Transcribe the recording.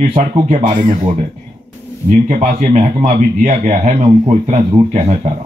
सड़कों के बारे में बोल रहे थे, जिनके पास ये महकमा अभी दिया गया है, मैं उनको इतना जरूर कहना चाह रहा हूं।